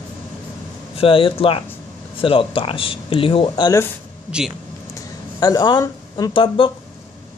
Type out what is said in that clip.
فيطلع 13 اللي هو ألف جيم. الآن نطبق.